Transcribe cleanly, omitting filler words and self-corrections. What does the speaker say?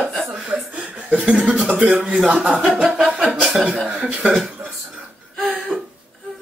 Sono questi. È venuto a terminare. Cioè,